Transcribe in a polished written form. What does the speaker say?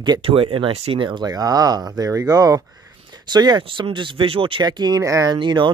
Get to it, and I seen it. I was like, ah, there we go. So yeah, some just visual checking and, you know,